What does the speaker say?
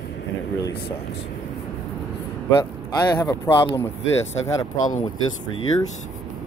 And it really sucks. But I have a problem with this. I've had a problem with this for years.